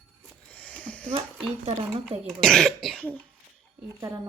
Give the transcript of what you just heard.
ಅಥವಾ ಈ ಥರನೂ ತೆಗಿಬೋದು, ಈ ಥರನೂ.